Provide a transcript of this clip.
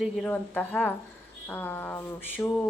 ಇರುವಂತಹ ಶೂ.